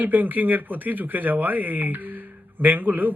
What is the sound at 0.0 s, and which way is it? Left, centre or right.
Speech, right.